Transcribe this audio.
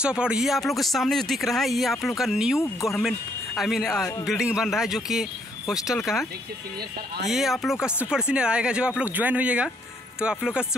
और ये आप लोग के सामने जो दिख रहा है ये आप लोग का new government building बन रहा है जो कि हॉस्टल का है। ये आप लोग का सुपर सीनियर आएगा, जब आप लोग ज्वाइन होइएगा तो आप लोग का।